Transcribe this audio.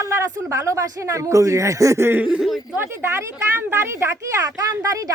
আল্লাহ রাসূল ভালোবাসে না মূর্তি। যদি দাড়ি কান দাড়ি ডাকিয়া কান দাড়ি।